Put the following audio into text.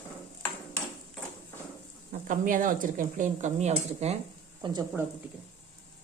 நான் கம்மியாக தான் வச்சுருக்கேன், ஃப்ளேம் கம்மியாக வச்சுருக்கேன். கொஞ்சம் கூட கூட்டிக்கிறேன்.